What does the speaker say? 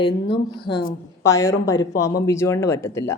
എന്നും പയറും പരിപ്പും ആകുമ്പം ബിജുവണ്ണന് പറ്റത്തില്ല.